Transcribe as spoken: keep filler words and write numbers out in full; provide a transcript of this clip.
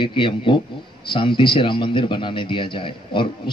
कि हमको शांति से राम मंदिर बनाने दिया जाए और।